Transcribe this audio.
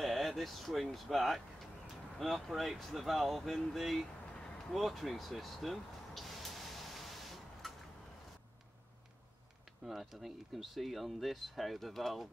There, this swings back and operates the valve in the watering system. Right, I think you can see on this how the valve